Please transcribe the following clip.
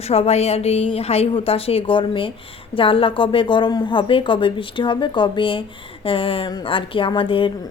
সবাই আর এই হাই হুতাশ এই গরমে যে আল্লাহ কবে গরম হবে, কবে বৃষ্টি হবে, কবে আর কি আমাদের।